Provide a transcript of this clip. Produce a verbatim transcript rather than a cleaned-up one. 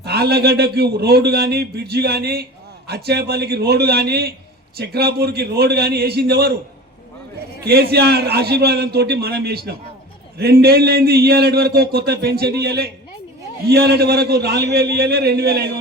తాళ్ళగడ్డకి road కానీ, bridge కానీ, అచ్చాయపల్లికి road కానీ, చక్రాపూర్కి రోడ్డు కానీ వేసింది ఎవరు? కేసీఆర్ ఆశీర్వాదంతో మనం వేసినాం. రెండేళ్ళైంది, ఇయ్యాలటి వరకు కొత్త పెన్షన్ ఇయ్యలే. ఇయ్యాలటి వరకు నాలుగు వేలు ఇయ్యలే, రెండు వేల ఐదు.